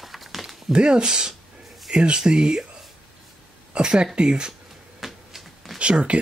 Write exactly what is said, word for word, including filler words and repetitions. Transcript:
This is the effective circuit.